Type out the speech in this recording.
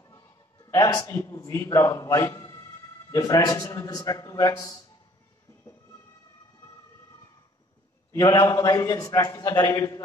X into we बराबर y, differentiation with respect to x। ये मैंने आपको बता ही दिया, रिस्पेक्ट के साथ डेरिवेटिव।